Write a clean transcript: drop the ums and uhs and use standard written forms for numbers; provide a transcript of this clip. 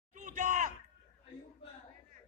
Tuta!